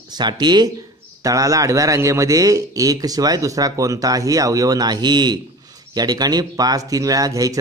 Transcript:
साठी तळाला आडव्या रांगेमध्ये एक शिवाय दुसरा कोणताही अवयव नाही. या ठिकाणी 5 3 वेळा घ्यायचं.